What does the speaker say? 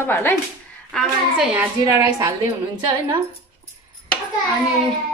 तपाईँहरूलाई। आमाले चाहिँ यहाँ जिरा राइस हाल्दै हुनुहुन्छ होइन। अनि।